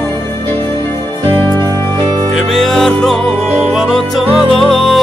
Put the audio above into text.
Que me ha robado todo.